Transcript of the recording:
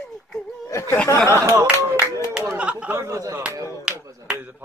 부담스럽다. 네, 이제.